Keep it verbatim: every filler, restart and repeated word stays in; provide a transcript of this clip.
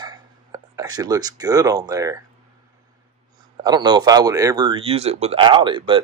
Actually looks good on there. I don't know if I would ever use it without it, but